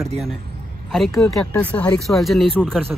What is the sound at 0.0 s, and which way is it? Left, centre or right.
A man's voice, centre.